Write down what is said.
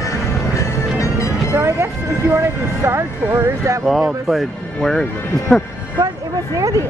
So I guess if you want to do Star Tours, that would give us But where is it? But it was near the